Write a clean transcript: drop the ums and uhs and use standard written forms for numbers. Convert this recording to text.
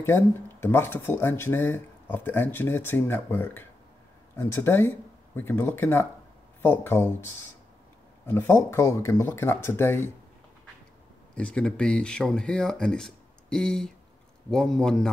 Again, the Masterful Engineer of the Engineerteam Network. And today we can be looking at fault codes. And the fault code we're going to be looking at today is going to be shown here, and it's E119.